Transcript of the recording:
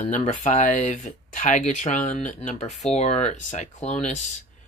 Number 5, Tigatron. Number 4, Cyclonus.